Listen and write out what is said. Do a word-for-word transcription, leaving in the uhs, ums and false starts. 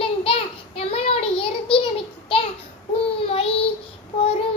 நம்மளோட இறுதி நபிக்கிட்ட உண்மை, பொறுமை.